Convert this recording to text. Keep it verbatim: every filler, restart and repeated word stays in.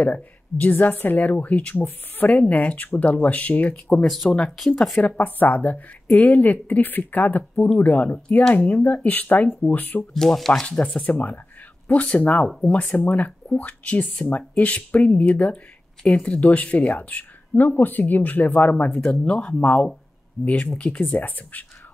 Desacelera o ritmo frenético da lua cheia que começou na quinta-feira passada, eletrificada por Urano, e ainda está em curso boa parte dessa semana. Por sinal, uma semana curtíssima, espremida entre dois feriados. Não conseguimos levar uma vida normal, mesmo que quiséssemos.